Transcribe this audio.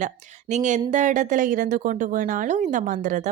நீங்கள் எந்த இடத்துல இருந்து கொண்டு வேணாலும் இந்த மந்திரத்தை